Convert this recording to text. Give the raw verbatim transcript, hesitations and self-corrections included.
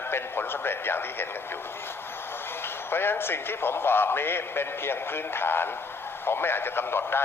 เป็นผลสำเร็จอย่างที่เห็นกันอยู่ เพราะฉะนั้นสิ่งที่ผมบอกนี้เป็นเพียงพื้นฐาน ผมไม่อาจจะกำหนดได้